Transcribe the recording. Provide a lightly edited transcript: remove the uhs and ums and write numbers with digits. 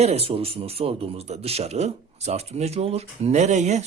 Nere sorusunu sorduğumuzda dışarı zarf tümleci olur. Nereye?